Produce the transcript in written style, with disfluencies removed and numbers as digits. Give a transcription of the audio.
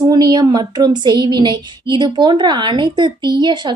சூனியம் மற்றும் செய்வினை இது போன்ற அனைத்து தீய.